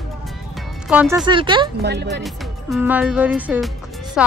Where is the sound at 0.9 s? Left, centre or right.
Centre.